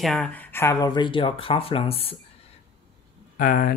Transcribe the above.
Can have a video conference.